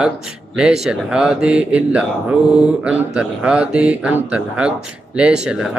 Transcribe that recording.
ليس الهادي إلا هو، أنت الهادي أنت الحق، ليس.